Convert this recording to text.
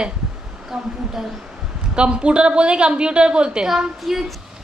Computer. Computer बोलते, computer बोलते? Computer.